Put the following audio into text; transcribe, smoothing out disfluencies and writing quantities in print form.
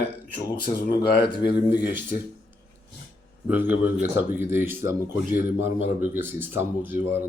Çuluk sezonu gayet verimli geçti. Bölge bölge tabii ki değişti ama Kocaeli, Marmara bölgesi, İstanbul civarında.